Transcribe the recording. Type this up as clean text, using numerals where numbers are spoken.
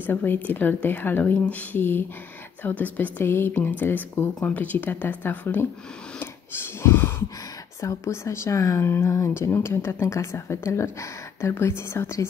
Băieților de Halloween și s-au dus peste ei, bineînțeles cu complicitatea staffului, și s-au pus așa în genunchi, au intrat în casa fetelor, dar băieții s-au trezit.